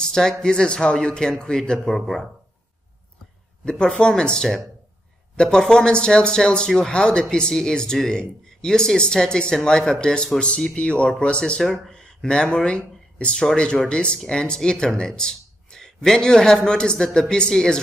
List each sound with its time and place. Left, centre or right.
0.0 s speech: centre
3.6 s speech: centre